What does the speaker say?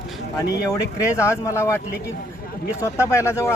आणि एवढी क्रेज आज मला वाटली की मी स्वतः बैलाजवळ.